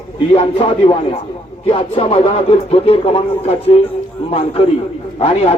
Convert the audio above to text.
यांचा दिवाण्या की आजच्या मैदानातील द्वितीय क्रमांकाचे मानकरी आणि.